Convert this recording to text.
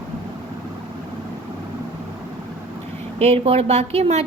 এরপর বাকি মাছ।